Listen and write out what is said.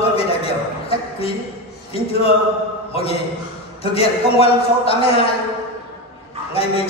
Vị đại biểu khách quý, kính thưa hội nghị, thực hiện công văn số 82 ngày.